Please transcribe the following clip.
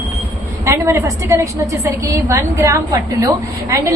And మన first collection వచ్చేసరికి 1 gram పట్టులో అండ్.